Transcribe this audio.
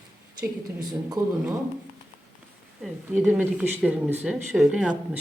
Ceketimizin kolunu, evet, yedirme dikişlerimizi şöyle yapmış.